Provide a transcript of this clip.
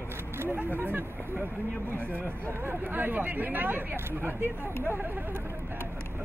Как-то необычно. А теперь не на тебе, а ты там, да.